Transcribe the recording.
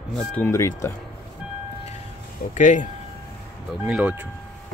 Una tundrita. Ok, 2008.